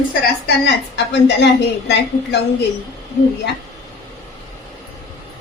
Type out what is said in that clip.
Sir असतानाच आपण त्याला हे ड्रायफ्रूट लावून घेऊया.